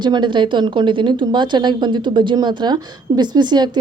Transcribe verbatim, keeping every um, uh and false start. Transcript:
ಬಜ್ಜಿ ಮಾಡಿದ್ರಾಯಿತು ಅಂದ್ಕೊಂಡಿದ್ದೀನಿ. ತುಂಬ ಚೆನ್ನಾಗಿ ಬಂದಿತ್ತು ಬಜ್ಜಿ ಮಾತ್ರ, ಬಿಸಿ ಬಿಸಿಯಾಗಿ.